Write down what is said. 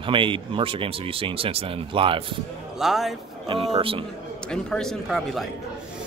How many Mercer games have you seen since then, live? Live? In person? In person, probably like